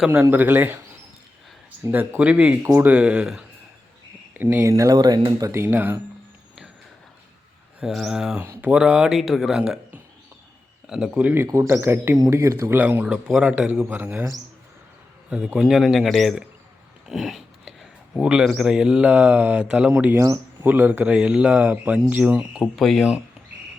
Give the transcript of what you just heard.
வணக்கம் நண்பர்களே. இந்த குருவி கூடு இன்னி நிலவரம் என்னன்னு பார்த்தீங்கன்னா, போராடிட்டு இருக்கிறாங்க. அந்த குருவி கூட்டை கட்டி முடிக்கிறதுக்குள்ளே அவங்களோட போராட்டம் இருக்குது பாருங்கள், அது கொஞ்சம் நெஞ்சம் கிடையாது. ஊரில் இருக்கிற எல்லா தலைமுடியும், ஊரில் இருக்கிற எல்லா பஞ்சும் குப்பையும்.